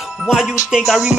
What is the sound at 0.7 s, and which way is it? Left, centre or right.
Music, centre.